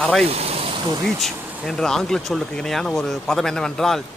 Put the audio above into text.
Arrive, to reach என்ற ஆங்கில சொல்லுக்கு இணையான ஒரு பதம் என்னவென்றால்.